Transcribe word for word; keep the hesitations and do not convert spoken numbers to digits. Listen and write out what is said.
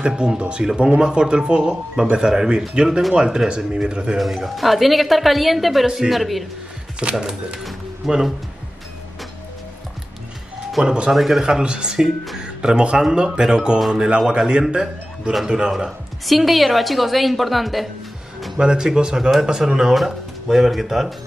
Este punto, si lo pongo más fuerte el fuego, va a empezar a hervir. Yo lo tengo al tres en mi vitrocerámica. Ah, tiene que estar caliente, pero sin Sí. hervir. Exactamente. Bueno. Bueno, pues ahora hay que dejarlos así, remojando, pero con el agua caliente durante una hora. Sin que hierva, chicos, es importante. Vale, chicos, acaba de pasar una hora. Voy a ver qué tal.